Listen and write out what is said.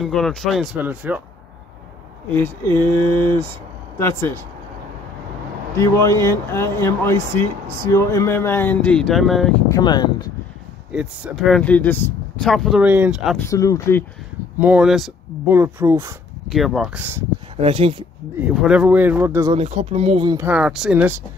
I'm going to try and spell it for you. It is, that's it. Dynamic Command, Dynamic Command. It's apparently this top of the range, absolutely more or less bulletproof gearbox. And I think whatever way it works, there's only a couple of moving parts in it.